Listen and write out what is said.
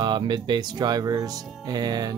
mid-bass drivers, and